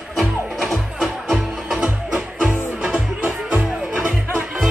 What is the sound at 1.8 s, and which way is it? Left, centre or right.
Music, right.